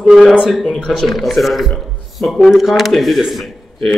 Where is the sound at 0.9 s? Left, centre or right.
Centre.